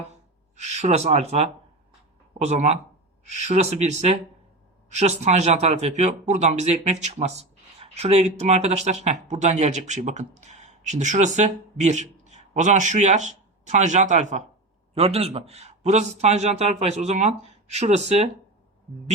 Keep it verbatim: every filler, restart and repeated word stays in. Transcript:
Şurası alfa. O zaman şurası bir ise şurası tanjant alfa yapıyor. Buradan bize ekmek çıkmaz. Şuraya gittim arkadaşlar. Heh, buradan gelecek bir şey bakın. Şimdi şurası bir. O zaman şu yer tanjant alfa. Gördünüz mü? Burası tanjant alfa ise o zaman şurası.